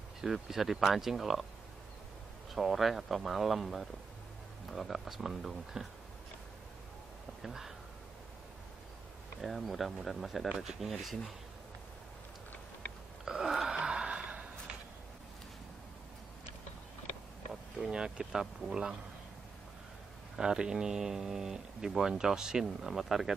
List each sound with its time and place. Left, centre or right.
0.2 s speech: centre
2.5 s speech: centre
7.4 s speech: centre
9.4 s speech: centre
13.2 s a sound: centre
13.7 s gasp: centre
17.9 s speech: centre
20.3 s speech: centre